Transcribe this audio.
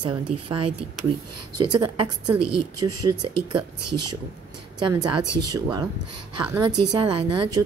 75 degree，所以这个 x 这里就是这一个七十五，这样我们找到75了。好，那么接下来呢，就。